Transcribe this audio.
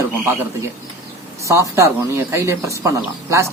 இருக்கும் பார்க்கறதுக்கே, சாஃப்டாக இருக்கும். நீங்கள் கையிலே ப்ரெஸ் பண்ணலாம். பிளாஸ்டிக்.